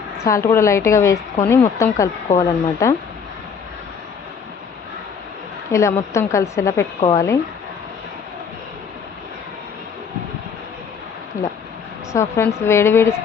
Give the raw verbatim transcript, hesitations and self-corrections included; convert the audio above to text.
Salt కూడా లైట్గా వేసుకొని మొత్తం కలుపుకోవాలన్నమాట. ఇలా మొత్తం కలిసేలా పెట్టుకోవాలి ఇలా. సో ఫ్రెండ్స్, వేడి వేడి.